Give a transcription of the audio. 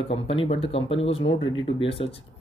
Company, but the company was not ready to bear such.